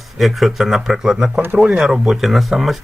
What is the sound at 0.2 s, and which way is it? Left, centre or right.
Speech, centre.